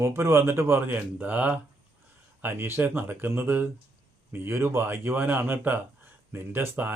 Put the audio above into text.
മൂപ്പര് വന്നിട്ട് പറഞ്ഞു, എന്താ അനീഷ നടക്കുന്നത്, നീയൊരു ഭാഗ്യവാനാണ് കേട്ടാ, നിന്റെ സ്ഥാനം.